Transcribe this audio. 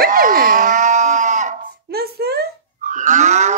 Öyle mi? Nasıl?